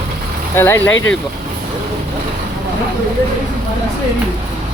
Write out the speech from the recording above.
Light light அடிப்போம்.